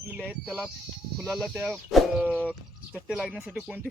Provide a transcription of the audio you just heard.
आहेत त्याला फुलाला त्या चट्टे लागण्यासाठी कोणती?